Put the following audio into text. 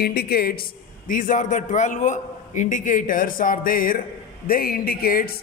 Indicates, these are the 12 indicators are there. They indicates.